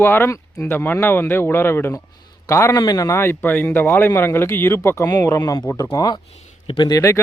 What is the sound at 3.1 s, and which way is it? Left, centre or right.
A man's voice, left.